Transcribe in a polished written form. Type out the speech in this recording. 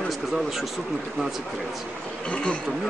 Сказали, що суд на 15:30. Тобто ми